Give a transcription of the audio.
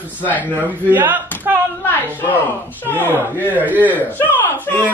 Slack now, you feel? Yep. Call the light. Show 'em, show 'em. Yeah. Show 'em, show 'em.